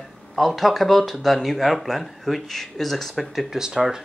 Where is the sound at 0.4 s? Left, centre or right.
Centre.